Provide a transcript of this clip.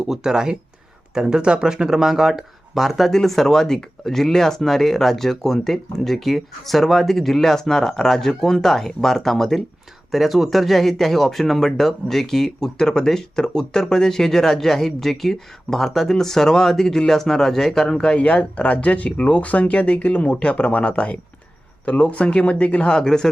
उत्तर आहे. त्यानंतरचा प्रश्न क्रमांक 8, भारतातील सर्वाधिक जिल्हे असणारे राज्य कोणते? जे की सर्वाधिक जिल्हे असणारा राज्य कोणता आहे भारतामधील? तर याचं उत्तर जे आहे ते आहे ऑप्शन नंबर ड, जे की उत्तर प्रदेश. तर उत्तर प्रदेश हे जे राज्य आहे, जे की भारतातील सर्वाधिक जिल्हे असणारं राज्य आहे, कारण का या राज्याची लोकसंख्या देखील मोठ्या प्रमाणात आहे. तर लोकसंख्येमध्ये देखील हा अग्रेसर.